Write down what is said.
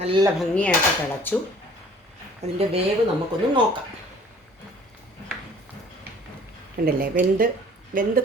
നല്ല ഭംഗിയായിട്ട് തിളച്ചു. അതിന്റെ വേവ് നമുക്കൊന്ന് നോക്കാം. കണ്ടില്ലേ, വെന്ത് വെന്ത്.